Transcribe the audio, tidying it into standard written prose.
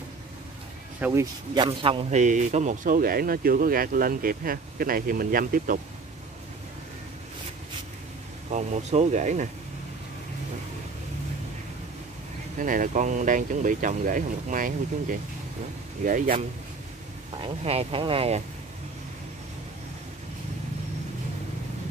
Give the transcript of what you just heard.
Sau khi dăm xong thì có một số rễ nó chưa có ra lên kịp ha. Cái này thì mình dăm tiếp tục. Còn một số rễ nè. Cái này là con đang chuẩn bị trồng rễ hồng ngọc mai cô chú anh chị. Đó, rễ dăm khoảng 2 tháng nay à.